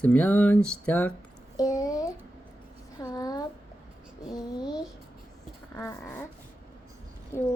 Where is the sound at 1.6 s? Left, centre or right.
Centre.